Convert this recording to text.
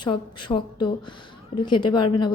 সব শক্ত, একটু খেতে পারবে না।